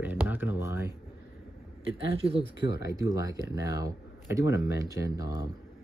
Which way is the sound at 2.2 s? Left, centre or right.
Right.